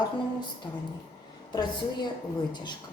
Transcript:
Гарному стані. Працює витяжка.